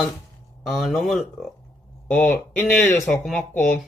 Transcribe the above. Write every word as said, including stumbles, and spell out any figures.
어, 너무 어, 인내해줘서 고맙고.